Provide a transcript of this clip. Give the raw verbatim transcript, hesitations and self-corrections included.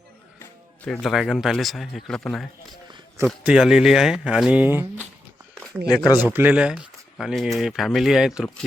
ते dragon palace आहे, इकडं पण आहे. तृप्ती आलेली आहे आणि लेकरं झोपलेले आहे आणि फॅमिली आहे तृप्ती.